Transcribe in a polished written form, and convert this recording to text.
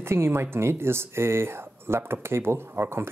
The thing you might need is a laptop cable or computer.